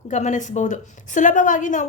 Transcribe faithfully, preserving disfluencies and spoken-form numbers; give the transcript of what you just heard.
ಗಮನಿಸಬಹುದು. ಸುಲಭವಾಗಿ ನಾವು.